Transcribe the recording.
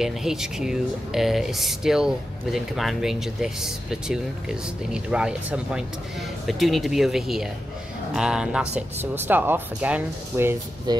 HQ is still within command range of this platoon because they need to rally at some point, but do need to be over here. And that's it. So we'll start off again with the